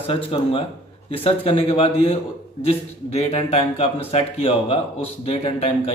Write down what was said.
Search करूंगा। ये search करने के बाद ये जिस date and time का आपने सेट किया होगा उस date and time का।